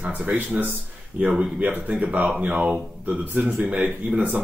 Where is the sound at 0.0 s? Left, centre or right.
Right.